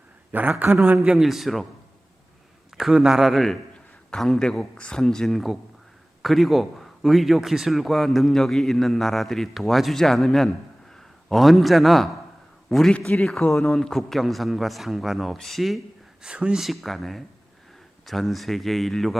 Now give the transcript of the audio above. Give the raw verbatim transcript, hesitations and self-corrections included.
열악한 환경일수록 그 나라를 강대국, 선진국, 그리고 의료 기술과 능력이 있는 나라들이 도와주지 않으면 언제나 우리끼리 그어놓은 국경선과 상관없이 순식간에 전 세계 인류가